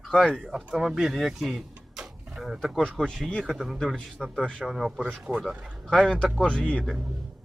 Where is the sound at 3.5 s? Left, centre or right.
Centre.